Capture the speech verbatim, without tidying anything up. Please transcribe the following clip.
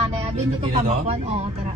Anay, abi, hindi ko pamakwan. Oo, tara.